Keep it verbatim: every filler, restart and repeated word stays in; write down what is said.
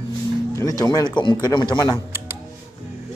Ini comel kok muka dia macam mana?